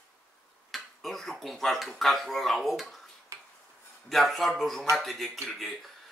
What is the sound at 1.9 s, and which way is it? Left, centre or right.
Speech, centre.